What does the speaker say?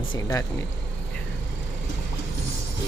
เสียงได้ตรงนี้